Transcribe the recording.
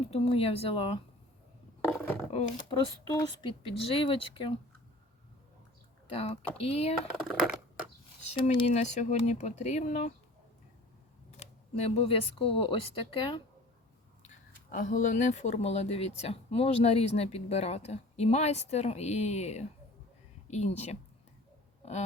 Тому я взяла просту з-під підживочки. Так, і що мені на сьогодні потрібно? Не обов'язково ось таке. А головне формула, дивіться, можна різне підбирати. І майстер, і інші.